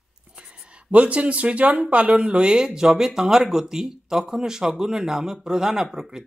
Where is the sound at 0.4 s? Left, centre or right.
Right.